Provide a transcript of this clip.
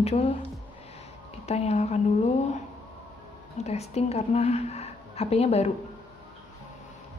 Muncul. Kita nyalakan dulu, testing karena HP-nya baru.